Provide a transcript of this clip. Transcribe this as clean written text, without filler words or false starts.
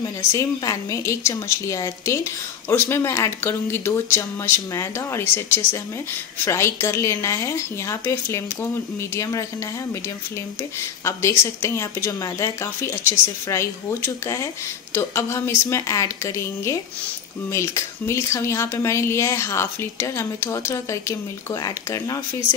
मैंने same pan में 1 चम्मच लिया है तेल और उसमें मैं ऐड करूँगी 2 चम्मच मैदा और इसे अच्छे से हमें फ्राई कर लेना है। यहाँ पे फ्लेम को मीडियम रखना है। मीडियम फ्लेम पे आप देख सकते हैं यहाँ पे जो मैदा है काफ़ी अच्छे से फ्राई हो चुका है। तो अब हम इसमें ऐड करेंगे मिल्क। मिल्क हम यहाँ पे मैंने लिया है हाफ लीटर। हमें थोड़ा थोड़ा करके मिल्क को ऐड करना और फिर से।